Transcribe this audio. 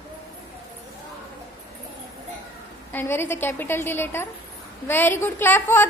And where is the capital D letter? Very good, clap for.